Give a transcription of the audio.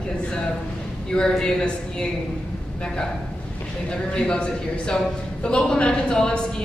Because you are in a skiing mecca. Like, everybody loves it here. So the local mountains all have ski.